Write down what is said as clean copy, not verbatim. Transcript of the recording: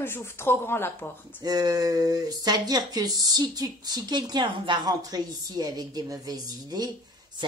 J'ouvre trop grand la porte. C'est-à-dire que si quelqu'un va rentrer ici avec des mauvaises idées, ça